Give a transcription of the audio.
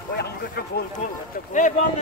ওই আমাকে একটা গোল গোল।